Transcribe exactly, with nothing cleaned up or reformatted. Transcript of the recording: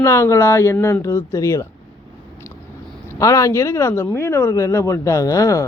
பண்ணாங்களா என்னன்றது தெரியலை. ஆனால் அங்கே இருக்கிற அந்த மீனவர்கள் என்ன பண்ணிட்டாங்க?